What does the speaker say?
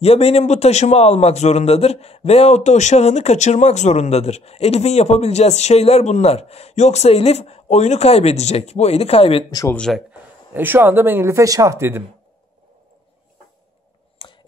Ya benim bu taşımı almak zorundadır veyahut da o şahını kaçırmak zorundadır. Elif'in yapabileceği şeyler bunlar. Yoksa Elif oyunu kaybedecek. Bu eli kaybetmiş olacak. Şu anda ben Elif'e şah dedim.